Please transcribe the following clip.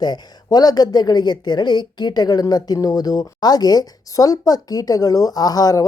ಹೊಲಗದ್ದೆಗಳಿಗೆ ತೆರಳಿ ಕೀಟಗಳನ್ನು ತಿನ್ನುವುದು, ಹಾಗೆ ಸ್ವಲ್ಪ ಕೀಟಗಳು ಆಹಾರವನ್ನು.